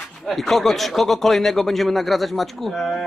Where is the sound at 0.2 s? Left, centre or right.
Centre.